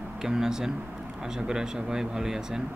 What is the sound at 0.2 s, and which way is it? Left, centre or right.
Speech, centre.